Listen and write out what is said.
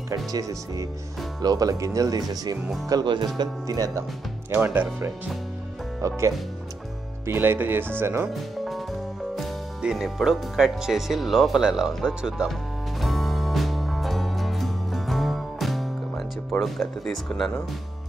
Cut చేసేసి లోపల గింజలు తీసేసి ముక్కలు కోసేసుకొని తినేద్దాం. ఏమంటారు friends? Okay, peel అయితే చేసేసాను. దీన్ని ఇప్పుడు కట్ చేసి లోపల ఎలా ఉందో చూద్దాం. ఒక మంచి పొడుగు కత్తి తీసుకున్నాను.